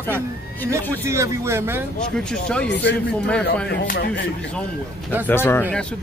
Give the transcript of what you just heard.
Iniquity everywhere, man. Scriptures tell you, a sinful man finds an excuse of his own will. That's right. And that's what